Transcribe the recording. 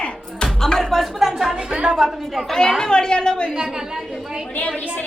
మరి పసుపు దంచాలి, కింద పోతుంది. అవన్నీ వడియాల్లో పోయింది.